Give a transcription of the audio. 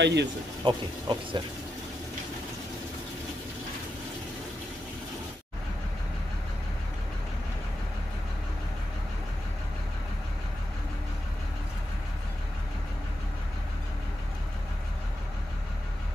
I use it. Okay, sir.